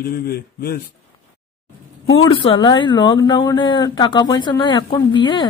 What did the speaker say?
যাবি বেশ। হুর শালা, এই লকডাউনে টাকা পয়সা নাই, এখন বিয়ে।